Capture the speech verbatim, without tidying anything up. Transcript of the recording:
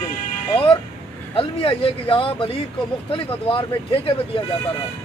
गई। और अलमिया ये कि यहाँ मलीर को मुख्तलिफ अदवार में ठेके में दिया जाता रहा।